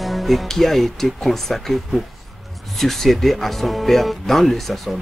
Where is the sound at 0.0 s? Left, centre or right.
Centre.